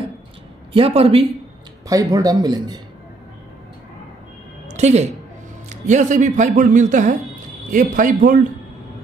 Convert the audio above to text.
यहाँ पर भी 5 वोल्ट हम मिलेंगे, ठीक है। यहाँ से भी 5 वोल्ट मिलता है, ये 5 वोल्ट।